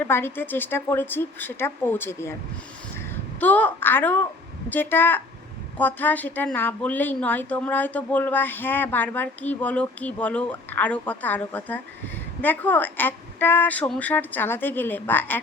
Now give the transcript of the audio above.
বাড়িতে চেষ্টা করেছি সেটা পৌঁছে দেওয়ার। তো আরও যেটা কথা সেটা না বললেই নয়, তোমরা হয়তো বলবা হ্যাঁ বারবার কি বলো কি বলো, আরও কথা আরও কথা। দেখো, একটা সংসার চালাতে গেলে বা।